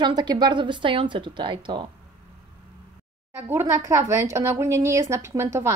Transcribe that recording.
Mam takie bardzo wystające tutaj to. Ta górna krawędź, ona ogólnie nie jest napigmentowana.